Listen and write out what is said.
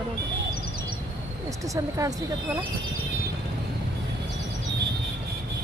ನೋಡ್ರಿ, ಎಷ್ಟು ಚಂದ ಕಾಣಿಸ್ಲಿಕತ್ತದಲ್ಲ.